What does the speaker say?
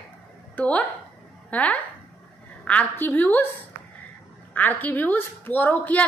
তোর? হ্যাঁ, আর কি ভিউজ, আর কি ভিউজ? পরকিয়া।